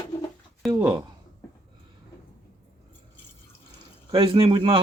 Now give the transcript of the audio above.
Діло. Хай знімуть на.